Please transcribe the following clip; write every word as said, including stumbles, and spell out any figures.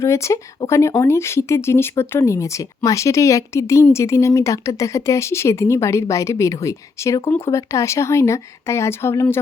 রয়েছে, ওখানে অনেক শীতের জিনিসপত্র নেমেছে। মাসের এই একটি দিন যেদিন আমি ডাক্তার দেখাতে আসি সেদিনই বাড়ির বাইরে বের হই, সেরকম খুব একটা আসা হয় না। তাই আজ ভাবলাম।